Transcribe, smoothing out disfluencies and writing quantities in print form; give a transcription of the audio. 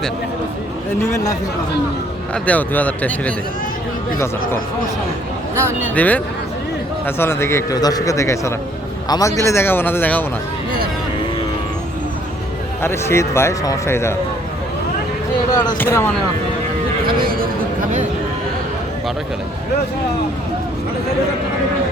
দেন। নিবেন না ফির পাবেন। আর দেও 2000 টাকা ফেলে দে। কি কথা কম দেবেন? হ্যাঁ চলেন দেখি একটু দর্শককে দেখাই। চলেন, আমাকে দিলে দেখাবো না তো দেখাবো না। আরে শীত ভাই, সমস্যা এই জায়গা। মানে বাটার খেলে।